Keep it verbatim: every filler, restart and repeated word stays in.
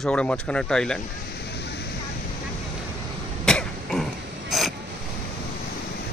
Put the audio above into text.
শহরের মাঝখানে একটা আইল্যান্ড।